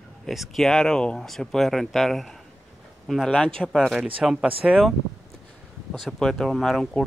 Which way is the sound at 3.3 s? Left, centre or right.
Centre.